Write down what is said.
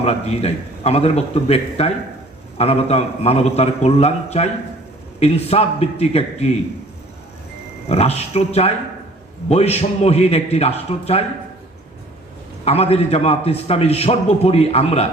আমরা দিই নাই। আমাদের বক্তব্য একটাই, মানবতার কল্যাণ চাই, ইনসাফ ভিত্তিক একটি রাষ্ট্র চাই, বৈষম্যহীন একটি রাষ্ট্র চাই। আমাদের জামাত ইসলামীর সর্বোপরি আমরা।